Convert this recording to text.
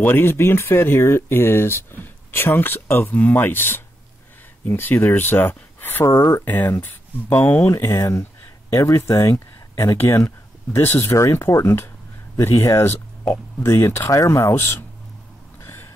What he's being fed here is chunks of mice. You can see there's fur and bone and everything. And again, this is very important that he has the entire mouse.